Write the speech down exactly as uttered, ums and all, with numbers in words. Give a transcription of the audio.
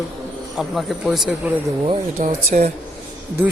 আপনাকে পরিচয় করে দেব। এটা হচ্ছে দুই।